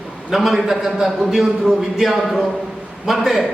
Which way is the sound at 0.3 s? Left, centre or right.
Centre.